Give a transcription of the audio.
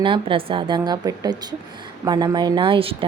ప్రసాదంగా పెట్టొచ్చు, మనమైనా ఇష్టం.